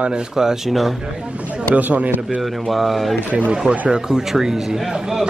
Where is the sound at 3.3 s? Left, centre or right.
Right.